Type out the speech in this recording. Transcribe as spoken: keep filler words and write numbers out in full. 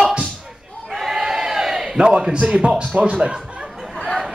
Box! No, I can see your box. Close your legs.